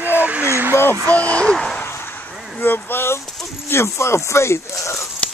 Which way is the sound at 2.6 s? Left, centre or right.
Left.